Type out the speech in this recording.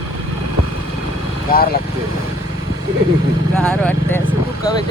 गार लागते. गार वाटतंय असं धुकं.